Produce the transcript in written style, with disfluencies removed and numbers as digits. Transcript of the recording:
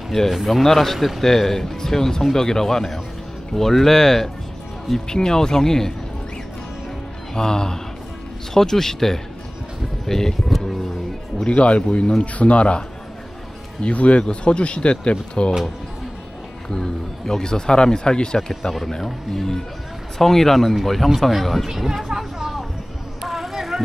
예, 명나라 시대 때 세운 성벽이라고 하네요. 원래 이 핑야오성이 서주 시대, 우리가 알고 있는 주나라 이후에 그 서주 시대 때부터 여기서 사람이 살기 시작했다 그러네요. 이 성이라는 걸 형성해 가지고.